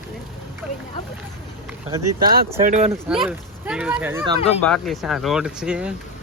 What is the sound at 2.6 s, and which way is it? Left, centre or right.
Speech, right.